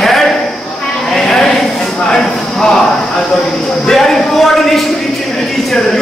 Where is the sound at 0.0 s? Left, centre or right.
Centre.